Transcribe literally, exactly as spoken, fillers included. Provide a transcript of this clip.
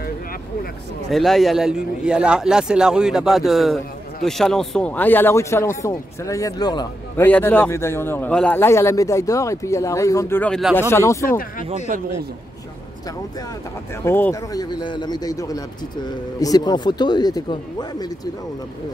Et là, il y a la, il y a la, là, c'est la rue là-bas de, de Chalençon. Hein, il y a la rue de Chalençon. Celle-là, il y a de l'or là. Oui, il y a de l'or. La médaille en or là. Voilà, là, il y a la médaille d'or et puis il y a la rue. Là, ils vendent de l'or et de l'argent. Il y a Chalençon. Ils vendent pas de bronze. T'as raté un, t'as raté un. Oh. Tout à l'heure, il y avait la, la médaille d'or et la petite. Euh, Il s'est pris en photo, il était quoi? Ouais, mais elle était là, on a.